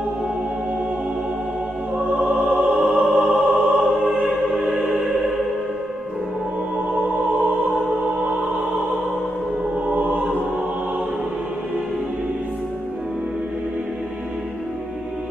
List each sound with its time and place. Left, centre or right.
2.1 s opera: centre
2.8 s music: centre
8.2 s music: centre
9.8 s music: right